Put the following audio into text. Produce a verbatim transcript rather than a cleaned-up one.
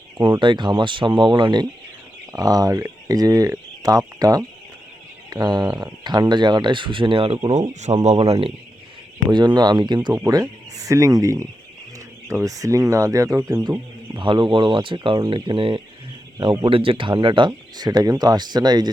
কোনোটাই ঘামার সম্ভাবনা নেই। আর এই যে তাপটা ঠান্ডা জায়গাটায় শুষে নেওয়ারও কোনো সম্ভাবনা নেই। ওই জন্য আমি কিন্তু ওপরে সিলিং দিইনি। তবে সিলিং না দেওয়াতেও কিন্তু ভালো গরম আছে, কারণ এখানে ওপরের যে ঠান্ডাটা সেটা কিন্তু আসছে না। এই যে।